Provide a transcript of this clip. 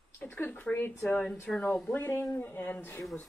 It could create internal bleeding, and it was